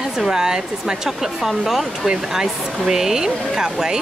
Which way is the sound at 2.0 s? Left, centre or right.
Centre.